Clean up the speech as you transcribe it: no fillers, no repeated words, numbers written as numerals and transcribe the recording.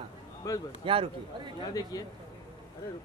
बस बस। यहाँ रुकिए। यहाँ देखिए।